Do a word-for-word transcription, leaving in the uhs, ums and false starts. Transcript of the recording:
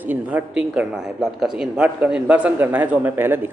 Inverting करना है, blood का इन्वर्ट कर इन्वर्सन करना है, जो मैं पहले दिखा।